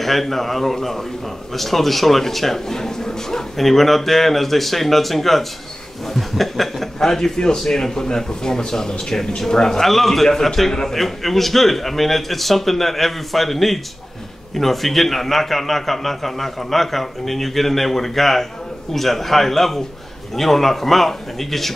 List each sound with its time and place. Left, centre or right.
0.0 s a man's voice: centre
7.3 s a man's voice: left